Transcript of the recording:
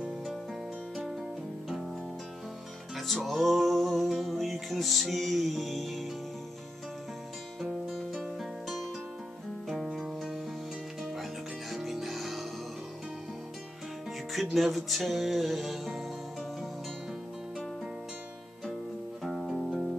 That's all you can see. By looking at me now, you could never tell.